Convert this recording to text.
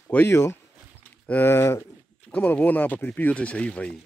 Kwa hiyo kama unavyoona hapa pilipili yote ishaiva hii.